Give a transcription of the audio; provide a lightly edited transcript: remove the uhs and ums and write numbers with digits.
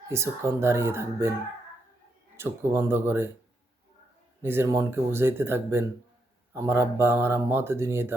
কিছুক্ষণ দাঁড়িয়ে থাকবেন, চক্ষু বন্ধ করে নিজের মনকে বুঝাইতে থাকবেন, আমার আব্বা আমার আম্মা তো দুনিয়াতে।